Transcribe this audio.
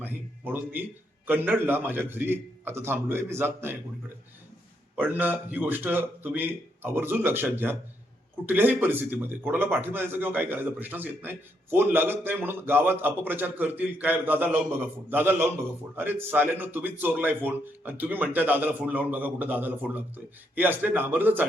नाही, म्हणून मी कन्नडला माझ्या घरी आता थांबलोय, मी जात नाही कोणीकडे. पण ही गोष्ट तुम्ही आवर्जून लक्षात घ्या, कुठल्याही परिस्थितीमध्ये कोणाला पाठिंबा द्यायचा किंवा काय करायचा प्रश्नच येत नाही. फोन लागत नाही म्हणून गावात अपप्रचार करतील काय, दादा लावून बघा फोन, दादा लावून बघा फोन. अरे साल्यानं, तुम्हीच चोरलाय फोन आणि तुम्ही म्हणताय दादाला फोन लावून बघा, कुठं दादाला फोन लागतोय. हे असले नामर्द.